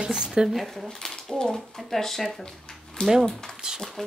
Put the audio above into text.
Що з тебе? Этого. О, это ж этот. Мило? Що?